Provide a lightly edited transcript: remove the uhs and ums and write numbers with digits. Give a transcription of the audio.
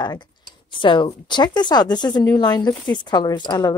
So check this out. This is a new line. Look at these colors. I love